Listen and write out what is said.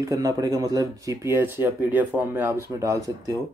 करना पड़ेगा, मतलब GPH या PDF form में आप इसमें डाल सकते हो।